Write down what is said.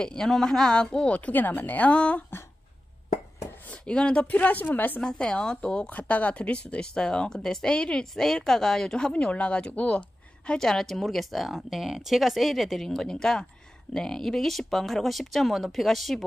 연놈 하나하고 두 개 남았네요. 이거는 더 필요하시면 말씀하세요. 또 갖다가 드릴 수도 있어요. 근데 세일가가 요즘 화분이 올라가지고 할지 안 할지 모르겠어요. 네, 제가 세일해 드린 거니까. 네, 220번 가로가 10.5, 높이가 15.